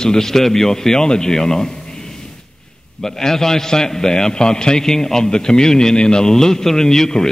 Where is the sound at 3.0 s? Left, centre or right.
Centre.